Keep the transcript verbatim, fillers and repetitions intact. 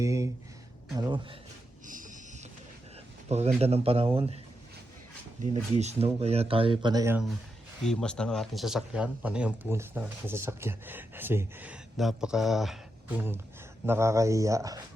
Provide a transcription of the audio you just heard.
Ano, pagkaganda ng panahon, hindi nag-snow, kaya tayo panay ang himas ng ating sasakyan, panay ang punas ng ating sasakyan kasi napaka kung nakakahiya.